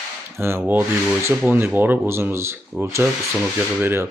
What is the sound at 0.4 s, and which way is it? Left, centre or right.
Speech, right.